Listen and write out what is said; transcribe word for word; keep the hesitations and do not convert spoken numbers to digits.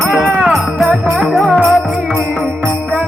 Jagjyoti.